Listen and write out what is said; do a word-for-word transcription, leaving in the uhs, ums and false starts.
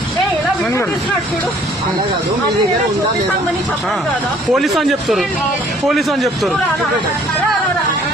ఏ, ఇలా వీడియో తీస్తున్నాడు చూడు. అలా కాదు, మీ దగ్గర ఉందా లేదా? చూపిస్తామని చెప్పాను కదా. పోలీసు అని చెప్తారు, పోలీసు అని చెప్తారు. రా, రా, రా, రా, రా.